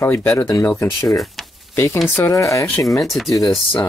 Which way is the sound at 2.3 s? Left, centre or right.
Left.